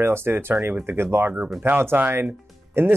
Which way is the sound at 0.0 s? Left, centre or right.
Right.